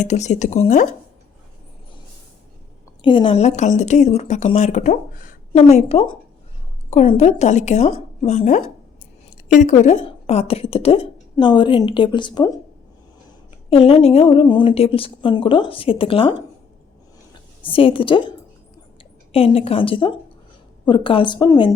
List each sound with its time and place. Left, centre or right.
0.0 s a woman's voice: left
3.0 s a woman's voice: left
13.7 s a woman's voice: left
17.7 s a woman's voice: left